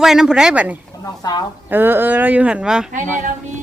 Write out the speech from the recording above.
ไว้นำผู้ใดบัดนี้ น้องสาว เออ เออ เลาอยู่หั่นบ่ ให้แน่ เลามี